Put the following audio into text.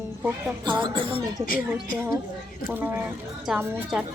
ভোগটা খাওয়ার জন্য মেঝেতেই বসতে হয়, কোনো চামচ চাটনি।